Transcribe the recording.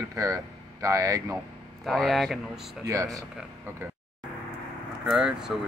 A pair of diagonal pliers. Diagonals. That's Yes. Right. Okay. Okay. Okay, so we